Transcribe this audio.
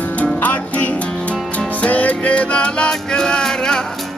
Aquí se queda la clara.